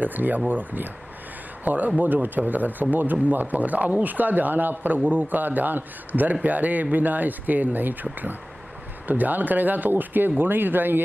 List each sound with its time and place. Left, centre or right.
0.0 s speech: right